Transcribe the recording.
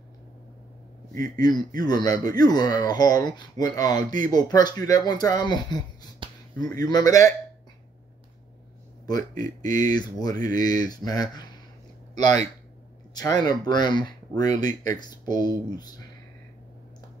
You remember Harlem when Debo pressed you that one time? You remember that? But it is what it is, man. Like, China Brim really exposed.